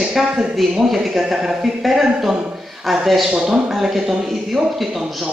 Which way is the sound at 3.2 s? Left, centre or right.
Centre.